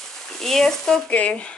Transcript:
Y esto que